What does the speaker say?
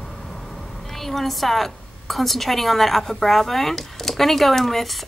Now you want to start concentrating on that upper brow bone. I'm going to go in with